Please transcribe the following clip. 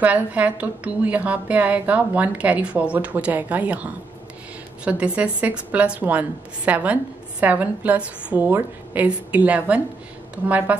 12 है तो 2 यहाँ पे आएगा, 1 कैरी फॉरवर्ड हो जाएगा यहाँ। So this is 6 plus 1 7, 7 plus 4 is 11। तो हमारे पास।